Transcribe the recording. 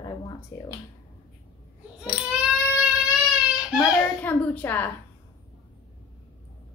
I want to. So, Mother Kombucha.